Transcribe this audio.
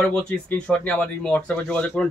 বলছি স্ক্রিনশট নিয়ে আমাদের হোয়াটসঅ্যাপে যোগাযোগ করুন।